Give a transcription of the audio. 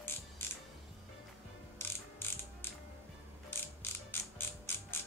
(no speech)